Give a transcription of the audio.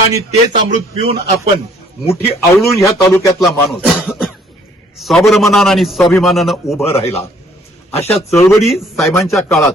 आणि तेच अमृत पिऊन आपण मुठी आवळून ह्या तालुक्यातला माणूस स्वावलंबनानं आणि स्वाभिमानानं उभं राहिला. अशा चळवळी साहेबांच्या काळात.